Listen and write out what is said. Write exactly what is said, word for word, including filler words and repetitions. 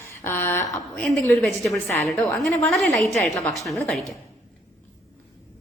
ആ, എന്തെങ്കിലും ഒരു വെജിറ്റബിൾ സാലഡോ അങ്ങനെ വളരെ ലൈറ്റ് ആയിട്ടുള്ള ഭക്ഷണങ്ങൾ കഴിക്കാം.